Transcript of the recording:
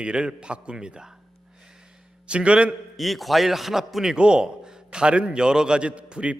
분위기를 바꿉니다. 증거는 이 과일 하나뿐이고 다른 여러 가지 불이